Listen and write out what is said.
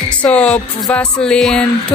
Soap, Vaseline.